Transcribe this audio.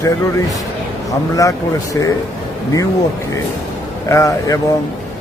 Terrorist হামলা করেছে new ইয়র্কে এবং।